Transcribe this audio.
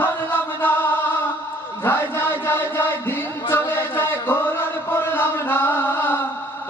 ধরলাম না। যায় যায় যায় যায় দিন চলে যায়, কোরআন পড়লাম না।